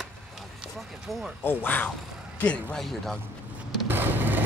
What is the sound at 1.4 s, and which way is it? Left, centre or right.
Speech, left.